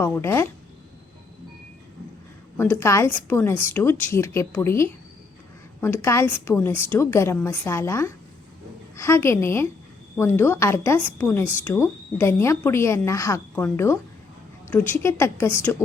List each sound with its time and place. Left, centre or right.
0.0 s speech: centre
2.6 s speech: centre